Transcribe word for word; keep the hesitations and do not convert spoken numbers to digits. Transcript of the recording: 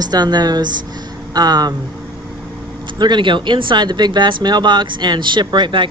Done those. Um, they're gonna go inside the Big Bass mailbox and ship right back.